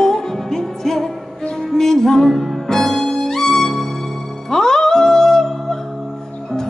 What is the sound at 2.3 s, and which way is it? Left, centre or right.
Music, centre.